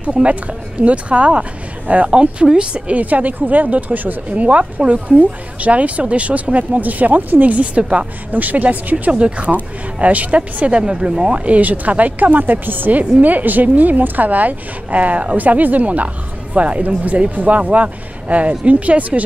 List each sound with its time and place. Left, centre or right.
0.0 s speech: right
3.0 s a woman's voice: right
4.4 s speech: right
8.3 s a woman's voice: right
9.1 s speech: right
10.7 s speech: right
11.4 s a woman's voice: right